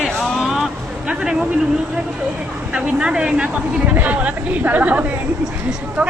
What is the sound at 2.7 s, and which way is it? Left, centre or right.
Speech, centre.